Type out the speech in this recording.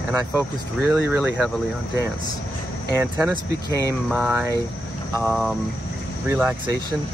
And I focused really, really heavily on dance. And tennis became my relaxation.